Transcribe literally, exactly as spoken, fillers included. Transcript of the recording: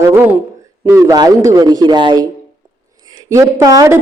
நீ வாழ்ந்து வருகிறாய். எப்பாடு.